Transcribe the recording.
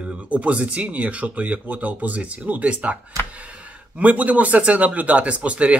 опозиційні, якщо то є квота опозиції. Ну, десь так. Ми будемо все це наблюдати, спостерігати.